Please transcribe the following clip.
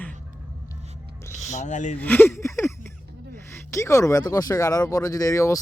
বাঙালির। কি করবো, এত কষ্ট কাটার পরে যদি এই অবস্থা।